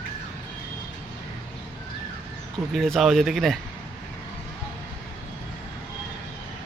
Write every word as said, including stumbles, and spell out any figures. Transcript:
कोकिळेचा आवाज येतो की नाही?